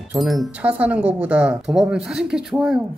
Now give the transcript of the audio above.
저는 차 사는 거보다 도마뱀 사는 게 좋아요.